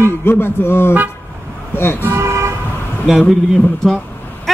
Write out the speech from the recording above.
Go back to the Acts. Now read it again from the top.